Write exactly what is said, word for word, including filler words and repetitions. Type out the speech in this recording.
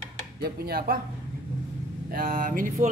Dia punya apa? Ya, manifold.